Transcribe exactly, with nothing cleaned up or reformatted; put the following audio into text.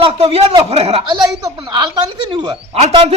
લાખ તો વ્યાજ ફરે હરા. અલ્યા, ઈ તો પણ હાલતા નથી ને ઉવા. હાલતા નથી.